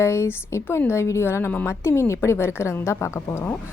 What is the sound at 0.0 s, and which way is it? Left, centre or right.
A woman's voice, left.